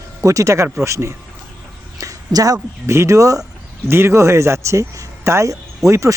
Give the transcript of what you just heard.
কোটি টাকার প্রশ্নে। যাই হোক, ভিডিও দীর্ঘ হয়ে যাচ্ছে, তাই ওই প্রশ্ন।